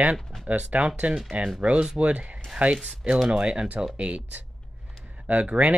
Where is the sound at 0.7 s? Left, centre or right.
Right.